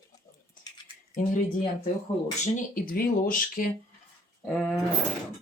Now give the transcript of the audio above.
Інгредієнти охолоджені і 2 ложки.